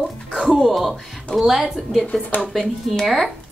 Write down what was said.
cool. Let's get this open here.